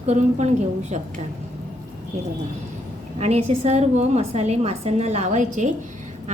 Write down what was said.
करून पण घेऊ शकता. हे बघा, आणि असे सर्व मसाले माशांना लावायचे.